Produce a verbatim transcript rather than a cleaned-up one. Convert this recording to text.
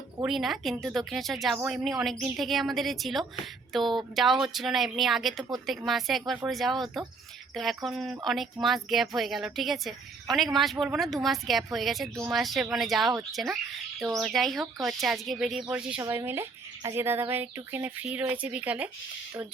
করি না, কিন্তু দক্ষিণেশ্বর যাবো এমনি অনেক দিন থেকেই আমাদের এ ছিল, তো যাওয়া হচ্ছিল না। এমনি আগে তো প্রত্যেক মাসে একবার করে যাওয়া হতো, তো এখন অনেক মাস গ্যাপ হয়ে গেল, ঠিক আছে, অনেক মাস বলবো না, দু মাস গ্যাপ হয়ে গেছে, দু মাসে মানে যাওয়া হচ্ছে না। তো যাই হোক, হচ্ছে আজকে বেরিয়ে পড়েছি সবাই মিলে। আজকে দাদাভাইয়ের একটুখানি ফ্রি রয়েছে বিকালে, তো।